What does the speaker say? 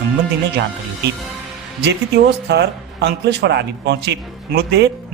સંબંધીને જાણ કરી હતી, જેથી તેઓ સ્થળ અંકલેશ્વર આવી પહોંચી મૃતદેહ.